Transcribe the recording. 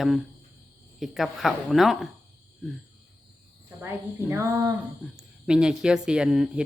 มเฮ็ดกับข้าวเนาะ สบายดีพี่น้อง แม่ใหญ่เขียวสิอันเฮ็ด